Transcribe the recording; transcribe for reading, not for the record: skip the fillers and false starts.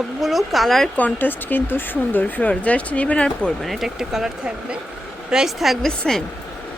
সবগুলো colour contrast কিন্তু সুন্দর, শিওর জাস্ট নেবেন আর পরবেন। এটা একটা কালার থাকবে, প্রাইস থাকবে সেম।